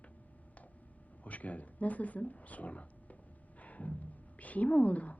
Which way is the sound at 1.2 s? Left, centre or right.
Left.